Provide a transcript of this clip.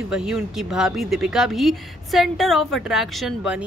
वहीं उनकी भाभी दीपिका भी centre of attraction बनी।